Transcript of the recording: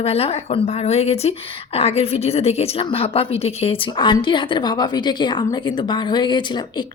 বেলা এখন বার হয়ে গেছি। আর আগের ভিডিওতে দেখিয়েছিলাম ভাপা পিঠে খেয়েছি, আন্টির হাতের ভাপা পিঠে খেয়ে আমরা কিন্তু বার হয়ে গিয়েছিলাম।